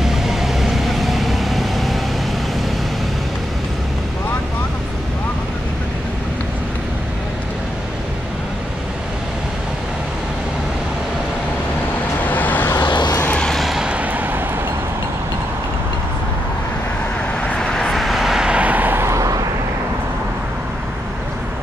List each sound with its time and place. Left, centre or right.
0.0 s vehicle: centre
12.3 s vehicle: left
13.6 s vehicle: centre
14.1 s a sound: right
17.5 s vehicle: centre
18.5 s vehicle: right
18.9 s vehicle: right